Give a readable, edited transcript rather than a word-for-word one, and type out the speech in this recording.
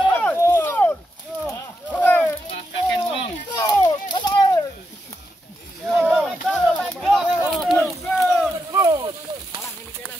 Kaken wong.